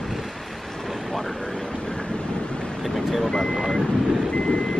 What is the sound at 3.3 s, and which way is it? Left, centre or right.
Vehicle, left.